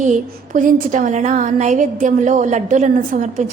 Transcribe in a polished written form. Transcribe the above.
పూజించటం వలన నైవేద్యంలో లడ్డూలను సమర్పించ.